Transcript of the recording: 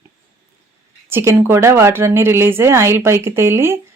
Chicken కూడా water అన్నీ release అయ్యి ఆయిల్ పైకి తేలి.